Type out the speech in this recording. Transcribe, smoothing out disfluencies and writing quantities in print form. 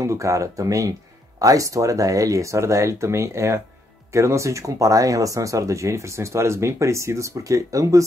Cara, também a história da Ellie também é, querendo ou não, se a gente comparar em relação à história da Jennifer, são histórias bem parecidas, porque ambas